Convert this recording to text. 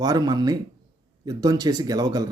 వారు మనల్ని యుద్ధం చేసి గెలవగలరు.